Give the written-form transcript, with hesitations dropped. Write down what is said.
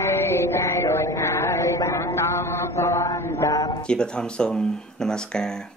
ជាបឋមសូមនមស្ការ។